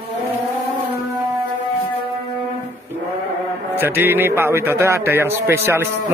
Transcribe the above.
Jadi ini Pak Widodo ada yang spesialis.